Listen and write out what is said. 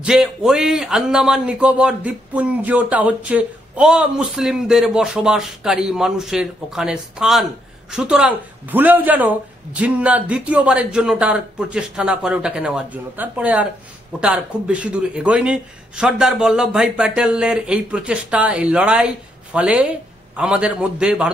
যে ওই আন্দামান নিকোবর দ্বীপপুঞ্জটা হচ্ছে অমুসলিমদের বসবাসকারী মানুষের ওখানে স্থান, সুতরাং ভুলেও যেন জিন্না দ্বিতীয়বারের জন্য ওটার প্রচেষ্টা না করে ওটাকে নেওয়ার জন্য। তারপরে আর ওটা আর খুব বেশি দূর এগোয়নি। সর্দার বল্লভভাই প্যাটেলের এই প্রচেষ্টা, এই লড়াই ফলে আমাদের মধ্যে।